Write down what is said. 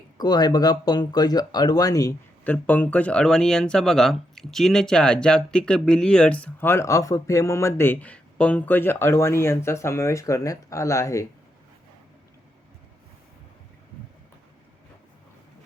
क आहे बघा पंकज अडवाणी. तर पंकज अडवाणी यांचा बघा चीनच्या जागतिक billiards hall of फेममध्ये Pankaj Advani यांचा समावेश करण्यात आला आहे.